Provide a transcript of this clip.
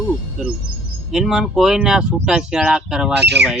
શું કરવું? એમાં કોઈના છૂટાછેડા કરવા જવાય.